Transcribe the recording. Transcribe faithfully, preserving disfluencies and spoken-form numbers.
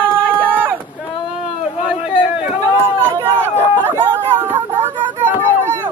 Come on, Michael! Come on, Michael! Go, go, go, go, go, go, go!